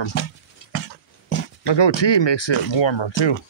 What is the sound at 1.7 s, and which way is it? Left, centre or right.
Speech, left.